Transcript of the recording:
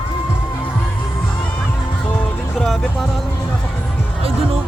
Solid, grabe. Para alam ko nasa Pilipinas. Ay, dun oh.